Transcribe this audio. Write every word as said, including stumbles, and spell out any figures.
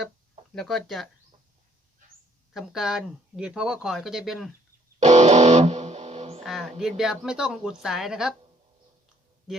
แล้วก็จะ ทำการดีด power chord ก็จะเป็น อ่าดีดแบบไม่ต้องอุดสายนะครับ ดีด